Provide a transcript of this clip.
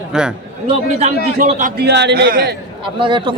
হ্যাঁ। পুরোপুরি দাম দিছিল তার দিয়ে আর আপনাকে একটু।